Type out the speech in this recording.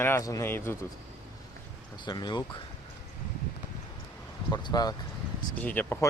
Наряжений йду тут. Ось мій лук. Портфелик. Скажіть, я похожий?